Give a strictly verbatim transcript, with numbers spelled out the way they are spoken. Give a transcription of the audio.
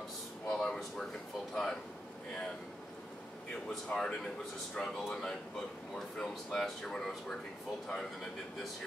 While I was working full time, and it was hard and it was a struggle, and I booked more films last year when I was working full time than I did this year.